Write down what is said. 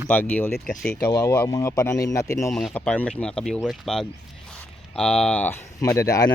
Bagyo ulit kasi kawawa ang mga pananim natin, no, mga ka-farmers, mga ka-viewers, pag madadaanan.